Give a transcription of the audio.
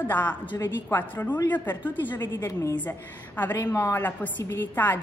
Da giovedì 4 luglio per tutti i giovedì del mese avremo la possibilità.